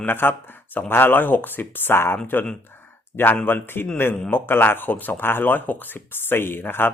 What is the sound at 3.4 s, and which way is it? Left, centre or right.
Speech, left.